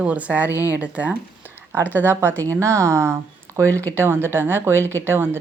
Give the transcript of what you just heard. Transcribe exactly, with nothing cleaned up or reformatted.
ஒரு சாரியும் எடுத்தேன். அடுத்ததாக பார்த்திங்கன்னா கோயில்கிட்ட வந்துட்டாங்க. கோயில்கிட்ட வந்து.